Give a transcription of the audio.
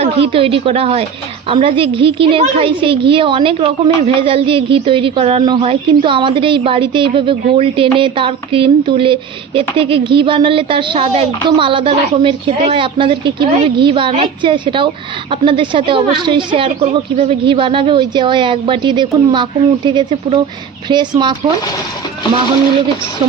ঘি তৈরি করা হয়। আমরা যে ঘি কিনে খাই সেই ঘিয়ে অনেক রকমের ভেজাল দিয়ে ঘি তৈরি করানো হয়, কিন্তু আমাদের এই বাড়িতে এইভাবে ঘোল টেনে তার ক্রিম তুলে এর থেকে ঘি বানালে তার স্বাদ একদম আলাদা রকমের খেতে হয়। আপনাদেরকে কীভাবে ঘি বানাচ্ছে সেটাও আপনাদের সাথে অবশ্যই শেয়ার করব, কীভাবে ঘি বানাবে। ওই যে ওই এক বাটি দেখুন মাখন উঠে গেছে, পুরো ফ্রেশ মাখন। মাখনগুলোকে।